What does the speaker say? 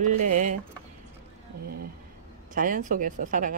원래 자연 속에서 살아가.